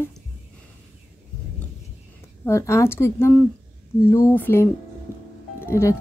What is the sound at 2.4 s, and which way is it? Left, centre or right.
A woman's voice, centre.